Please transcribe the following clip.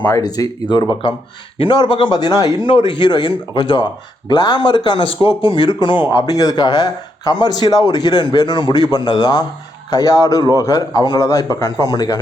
ஆயிடுச்சு. இது ஒரு பக்கம். இன்னொரு பக்கம் பார்த்தீங்கன்னா இன்னொரு ஹீரோயின் கொஞ்சம் கிளாமருக்கான ஸ்கோப்பும் இருக்கணும் அப்படிங்கிறதுக்காக கமர்ஷியலாக ஒரு ஹீரோயின் வேணும்னு முடிவு பண்ணது தான் கயாடு லோகர். அவங்கள தான் இப்போ கன்ஃபார்ம் பண்ணியிருக்காங்க.